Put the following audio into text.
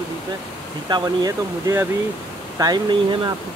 बीच में सीता बनी है। तो मुझे अभी टाइम नहीं है, मैं आपको।